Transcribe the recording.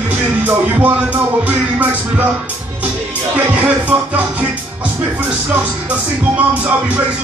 Video. You wanna know what really makes me love? Get your head fucked up, kid. I spit for the slums, the single mums I'll be raising.